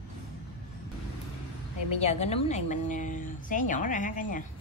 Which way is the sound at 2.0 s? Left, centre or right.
Centre.